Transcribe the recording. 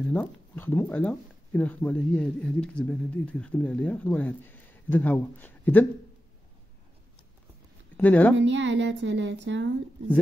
هنا ونخدموا على، فين نخدموا على هي هذه اللي كتبان، هذه اللي خدمنا عليها، نخدموا على هذه. إذا ها هو، إذا 2 على 8 على 3.